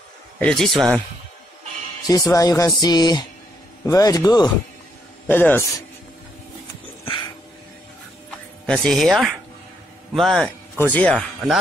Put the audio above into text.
It is this one. This one you can see very good. Like this. You can see here. One goes here.